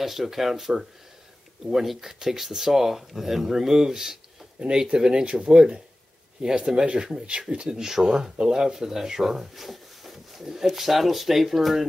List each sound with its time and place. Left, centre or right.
0.0 s speech: centre
5.2 s speech: right
5.5 s speech: centre
7.6 s speech: centre